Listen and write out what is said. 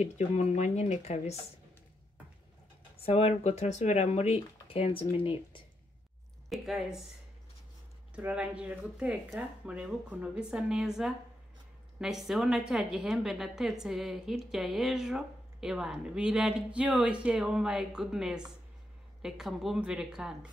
Irya umunwa nyine kabisa. Sawa, ubwo turasubira muri 15 minutes. Hey guys, turarangije guteka, murebe ukuntu bisa neza. Nashyizeho na cya gihembe natetse hirya y'ejo. Ebana, biraryoshye, oh my goodness. Reka mbumvire kandi.